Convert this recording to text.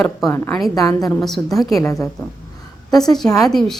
तर्पण आणि दानधर्मसुद्धा केला जातो. तसंच ह्या दिवशी.